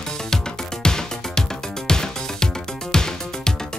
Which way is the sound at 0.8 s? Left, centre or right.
Centre.